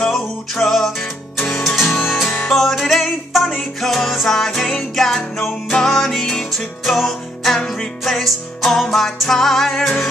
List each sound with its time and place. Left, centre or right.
0.1 s music: centre